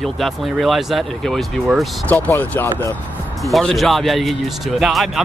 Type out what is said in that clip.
You'll definitely realize that. It could always be worse. It's all part of the job, though. Part of the job, yeah, you get used to it. Now, I'm